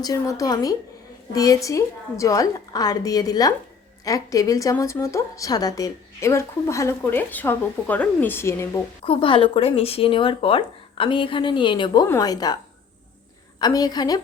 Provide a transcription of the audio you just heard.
মতো আমি দিয়েছি জল আর দিয়ে দিলাম 1 টেবিল চামচ মতো সাদা তেল। এবার খুব ভালো করে সব উপকরণ মিশিয়ে নেব। খুব ভালো করে মিশিয়ে নেওয়ার পর আমি এখানে নিয়ে নেব ময়দা। আমি এখানে